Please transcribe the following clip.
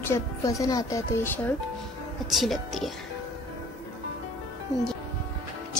जब वज़न आता है तो ये शर्ट अच्छी लगती है।